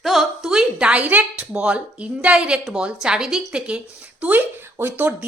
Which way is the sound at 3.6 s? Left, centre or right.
Right.